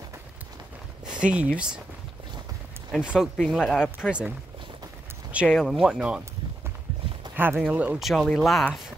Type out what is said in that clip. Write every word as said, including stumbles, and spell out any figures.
thieves and folk being let out of prison, jail and whatnot, having a little jolly laugh.